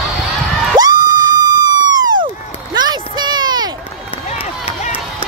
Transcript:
Woo! Nice hit!